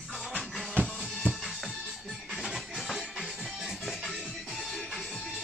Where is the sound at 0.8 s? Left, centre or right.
Right.